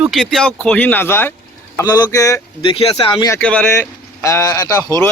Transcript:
কেতিয়াও খহি নাযায়। আপোনালোকে দেখি আছে, আমি একেবাৰে এটা সৰু।